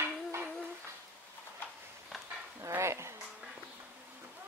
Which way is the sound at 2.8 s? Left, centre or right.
Right.